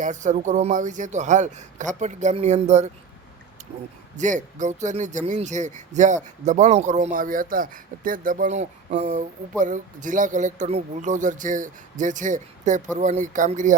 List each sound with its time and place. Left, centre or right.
0.0 s speech: right
4.2 s speech: right